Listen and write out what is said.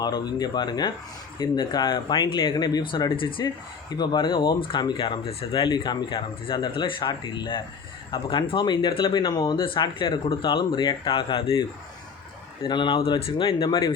மாறும். இங்கே பாருங்கள், இந்த பாயிண்டில் ஏற்கனவே பீப் சவுண்ட் அடிச்சிச்சு. இப்போ பாருங்கள், ஓம்ஸ் காமிக்க ஆரம்பிச்சிச்சு, வேல்யூ காமிக்க ஆரம்பிச்சிச்சு. அந்த இடத்துல ஷார்ட் இல்லை. அப்போ கன்ஃபார்மாக இந்த இடத்துல போய் நம்ம வந்து ஷார்ட் கிளியர் கொடுத்தாலும் ரியாக்ட் ஆகாது. இதனால் ஞாபகத்தில் வச்சுக்கோங்க. இந்த மாதிரி.